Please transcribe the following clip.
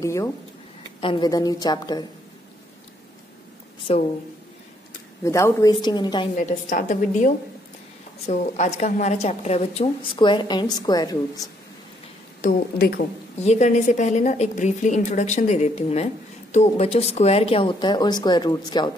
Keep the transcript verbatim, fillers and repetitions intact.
Video and with a new chapter. So without wasting any time, let us start the video. So आज का हमारा chapter है बच्चों square and square roots. तो देखो, ये करने से पहले ना एक ब्रीफली इंट्रोडक्शन दे देती हूँ मैं। तो बच्चों स्क्वायर क्या होता है और स्क्वायर रूट्स क्या होता है।